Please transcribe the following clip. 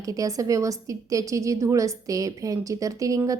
की ते असं व्यवस्थित त्याची जी धूळ असते फॅनची तर ती निघत.